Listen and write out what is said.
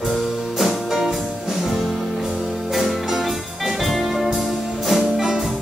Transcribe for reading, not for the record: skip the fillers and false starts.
(no speech)